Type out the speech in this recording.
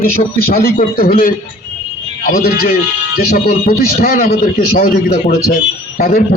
শক্তিশালী করতে হলে আমাদের যে যে সকল প্রতিষ্ঠান আমাদেরকে সহযোগিতা করেছে তাদের।